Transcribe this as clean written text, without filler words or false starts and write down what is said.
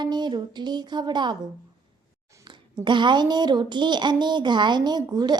રોટલી ખવડાવો. ગાયને રોટલી અને ગાયને ગુડ.